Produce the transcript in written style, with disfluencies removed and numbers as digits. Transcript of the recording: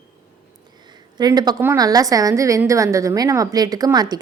ரெண்டு பக்கமும் நல்லா செவந்து வெந்து வந்ததுமே நம்ம பிளேட்டுக்கு மாற்றிக்கலாம்.